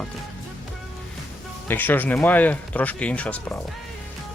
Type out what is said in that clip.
Якщо ж немає, трошки інша справа.